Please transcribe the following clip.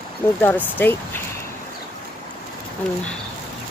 Moved out of state. And